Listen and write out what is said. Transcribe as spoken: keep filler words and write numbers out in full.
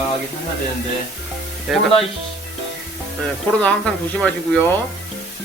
건강하게 사셔야 되는데 네, 코로나 이씨. 네, 코로나 항상 조심하시고요.